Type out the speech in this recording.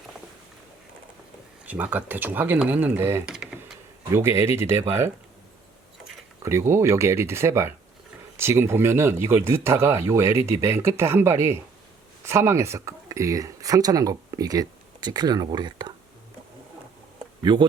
지금 아까 대충 확인은 했는데 요게 LED 4발, 그리고 여기 LED 3발. 지금 보면은 이걸 넣다가 요 LED 맨 끝에 한 발이 사망했어. 이게 상처난 거 이게 찍히려나 모르겠다. 요거.